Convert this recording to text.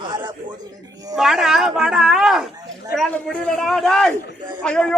வாடா வாடா, என்னால முடியலடா டேய். ஐயோ.